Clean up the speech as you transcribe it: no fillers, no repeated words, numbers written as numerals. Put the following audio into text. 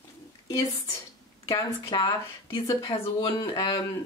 ist ganz klar, diese Person